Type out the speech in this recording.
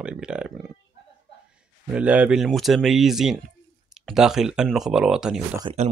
لاعب من اللاعبين المتميزين داخل النخبة الوطنية وداخل.